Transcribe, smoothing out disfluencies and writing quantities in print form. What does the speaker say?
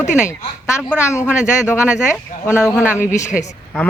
নাই। তারপরে আমি ওখানে যাই, দোকানে যাই, ওনার ওখানে আমি বিষ খাইছি।